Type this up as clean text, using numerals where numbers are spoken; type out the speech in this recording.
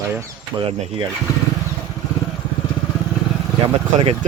બગાડ નાખી ગાડી. મત ખોલે કે.